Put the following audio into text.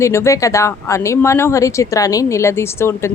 నువ్వే కదా అని మనోహరి చిత్రాన్ని నిలదీస్తూ ఉంటుంది.